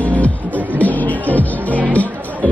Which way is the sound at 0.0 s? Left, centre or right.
Left.